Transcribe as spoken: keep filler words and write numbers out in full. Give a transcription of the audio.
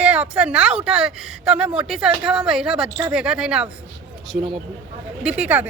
એ option ના ઉઠાવે તો અમે મોટી સંખ્યામાં બૈરા બધા ભેગા થઈને આવશું. શું નામ આપનું? દીપિકાબેન.